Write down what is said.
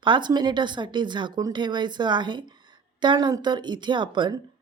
5 मिनिटासाठी झाकून ठेवायचं आहे. त्यानंतर इथे आपण